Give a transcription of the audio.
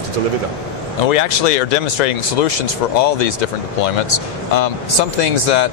To deliver them. And we actually are demonstrating solutions for all these different deployments. Some things that